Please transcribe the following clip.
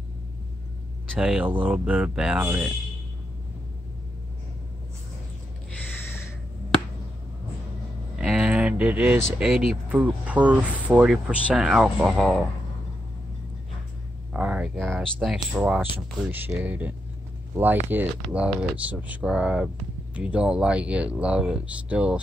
Tell you a little bit about it. And it is 80 proof, 40% alcohol. Alright guys, thanks for watching, appreciate it. Like it, love it, subscribe. If you don't like it, love it, still.